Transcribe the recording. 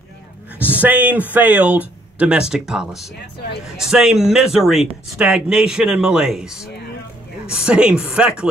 Same failed domestic policy. Same misery, stagnation, and malaise. Same feckless.